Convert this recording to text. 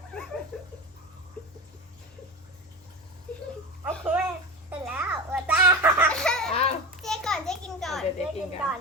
โอเคเสร็จแล้วหัวตา อ้าว เจ๊ก่อนเจ๊กินก่อน เดี๋ยวเจ๊กินก่อน